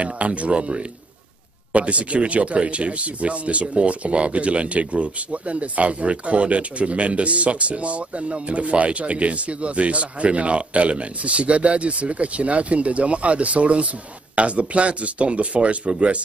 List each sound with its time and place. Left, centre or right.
0.0 s speech: right